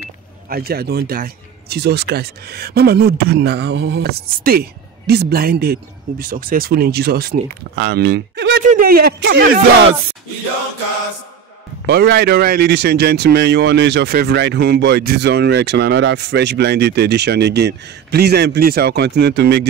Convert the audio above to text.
Aje, I don die. Jesus Christ. Mama, no do now. Stay. This blind date will be successful in Jesus' name. Amen. Wetin dey here? Jesus! Alright, ladies and gentlemen, you all know it's your favorite homeboy, Dizon Rex, on another fresh blind date edition again. Please and please, I'll continue to make